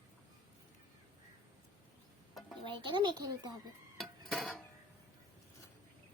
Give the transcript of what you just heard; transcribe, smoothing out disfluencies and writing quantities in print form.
এবার এটাকে মেখে নিতে হবে।